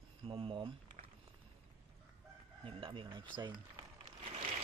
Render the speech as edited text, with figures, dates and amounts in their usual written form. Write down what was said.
មុំមុំយើងដាក់វាកន្លែងផ្សេង។